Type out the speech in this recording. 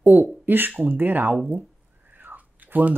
ou esconder algo quando